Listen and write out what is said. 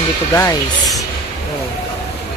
Dito guys. Oh.